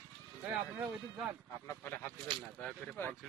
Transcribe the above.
আপনারা ওইদিক যান। আপনার ফলে হাত দিবেন না, দয়া করে ফল।